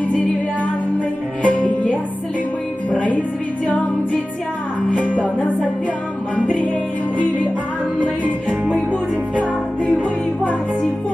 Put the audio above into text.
Деревянной. И если мы произведем дитя, то назовем Андреем или Анной. Мы будем в карты воевать.